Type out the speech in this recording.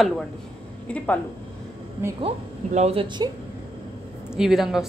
పళ్ళు అండి, ఇది పళ్ళు. మీకు బ్లౌజ్ వచ్చి ఈ విధంగా.